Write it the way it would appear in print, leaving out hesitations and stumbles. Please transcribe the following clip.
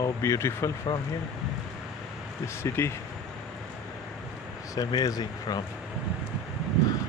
How beautiful from here. This city is amazing from.